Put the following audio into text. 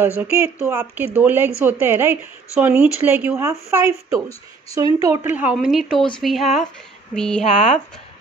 Okay, तो आपके दो legs होते हैं, right? So on each leg you have 5 toes. So in total how many toes we have? We have